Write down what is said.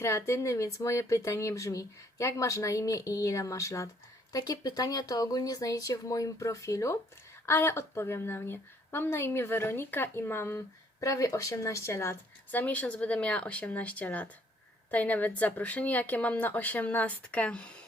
Kreatywny, więc moje pytanie brzmi: jak masz na imię i ile masz lat? Takie pytania to ogólnie znajdziecie w moim profilu, ale odpowiem na nie. Mam na imię Weronika i mam prawie 18 lat. Za miesiąc będę miała 18 lat. Tutaj nawet zaproszenie, jakie mam na osiemnastkę.